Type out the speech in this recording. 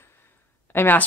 A